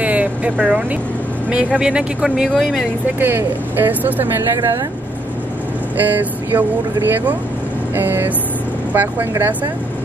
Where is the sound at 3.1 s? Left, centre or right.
Right.